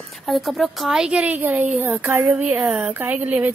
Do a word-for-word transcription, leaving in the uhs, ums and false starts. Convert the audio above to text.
அதுக்கப்புறம் காய்கறிகளை கழுவி காய்கறிகளை.